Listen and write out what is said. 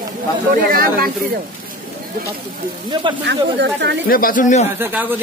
20 ଟଙ୍କା ବାଣ୍ଟି ଦେବ। ନିଅ, ବାଛୁରୀ ନିଅ।